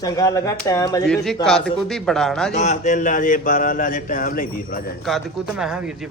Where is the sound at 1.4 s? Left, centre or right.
Centre.